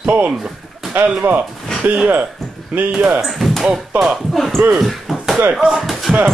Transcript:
12, 11, 10, 9, 8, 7, 6, 5.